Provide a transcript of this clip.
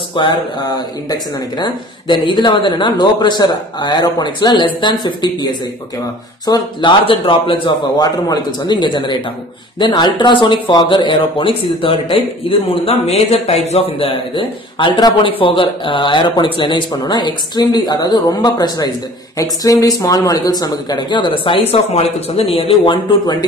Square index நினைக்கிறேன். தென் இதுல வந்து என்னன்னா low pressure ஏரோபோனிக்ஸ்ல less than 50 PSI, ஓகேவா? So larger droplets of water molecules வந்து இங்க ஜெனரேட் ஆகும். தென் ultrasonic fogger aeroponics, இது தேர்ட் டைப். இது மூணு தான் major types of இந்த இது. அல்ட்ராசோனிக் ஃபாகர் ஏரோபோனிக்ஸ்ல என்ன யூஸ் பண்ணோம்னா எக்ஸ்ட்ரீம்லி, அதாவது ரொம்ப pressurised extremely small molecules நமக்கு கிடைக்கும். அதோட size of molecules வந்து நியர்லி 1 to 20.